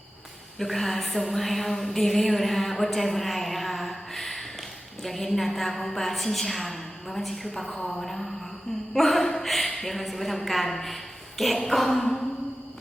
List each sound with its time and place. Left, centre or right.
0.6 s a woman's voice: centre
8.9 s a sound: centre
9.8 s a woman's voice: centre